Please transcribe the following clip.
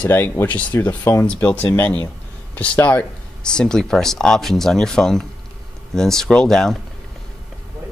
Today, which is through the phone's built-in menu. To start, simply press Options on your phone, then scroll down.